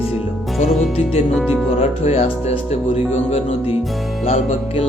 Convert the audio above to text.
ছিল। পরবর্তীতে নদী ভরাট হয়ে আস্তে আস্তে বুড়িগঙ্গা নদী লালবাগ কেল্লা।